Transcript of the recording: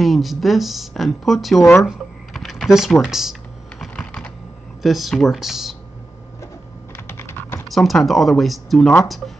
Change this and put your, this works. This works. Sometimes the other ways do not.